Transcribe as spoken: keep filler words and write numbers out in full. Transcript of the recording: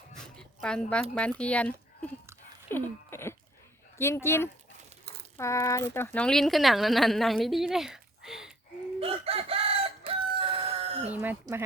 ปานปานปานเทียน กินกิน ปลานี่ตัวน้องลินคือหนังนั่นๆหนังดีๆเลย นี่มามาหา